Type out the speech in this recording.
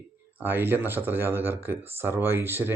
ആയില്യം നക്ഷത്ര ജാതകർക്ക് സർവ്വ ഐശ്വര്യ.